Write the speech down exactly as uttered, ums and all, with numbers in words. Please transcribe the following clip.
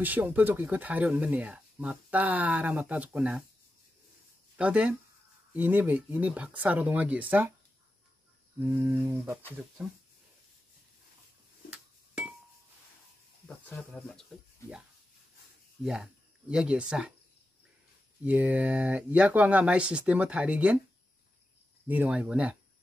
Kusi ongpil jok iko tari on·menia matara mata jokona. Tade ini be ini baksaro donga ge·sa. Um bakchi jokchim. Baksa donga ma ya. Ya, ya ge·sa. Ye, iako anga my system-o tarigen ni dongai bone.